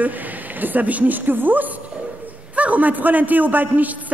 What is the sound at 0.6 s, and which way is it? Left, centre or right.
A woman's voice, right.